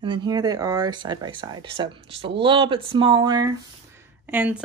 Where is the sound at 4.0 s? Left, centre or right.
Centre.